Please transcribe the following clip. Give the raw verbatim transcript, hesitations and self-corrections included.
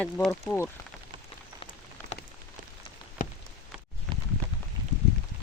ভরপুর।